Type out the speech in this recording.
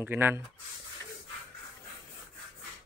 Kemungkinan.